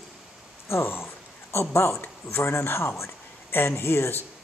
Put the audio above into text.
Of about Vernon Howard and his.